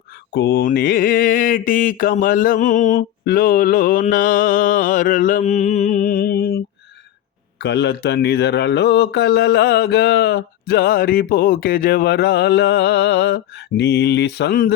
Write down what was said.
కోనేటి కమలం లోలో నారళం. కలత నిదరలో కలలాగా జారిపోకే జవరాల నీలి సంద్ర.